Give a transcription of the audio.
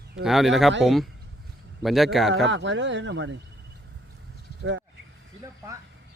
เอานี่นะครับผม บรรยากาศครับ ลากไปเลยนะมันนี่ ศิลปะ